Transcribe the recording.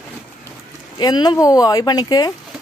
എന്നും പോവോ ഈ പണിക്ക്?